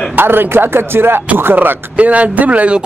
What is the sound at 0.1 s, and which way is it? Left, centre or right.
Speech, right.